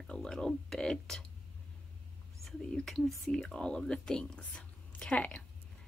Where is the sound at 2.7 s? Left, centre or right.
Centre.